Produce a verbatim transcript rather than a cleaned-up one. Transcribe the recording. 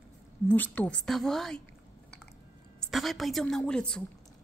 Ну что, вставай. Вставай, пойдем на улицу.